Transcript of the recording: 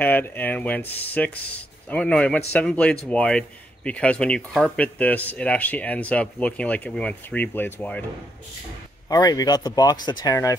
Ahead and went six, I went, no, I went 7 blades wide, because when you carpet this, it actually ends up looking like we went 3 blades wide. All right, we got the box, the Tanner knife.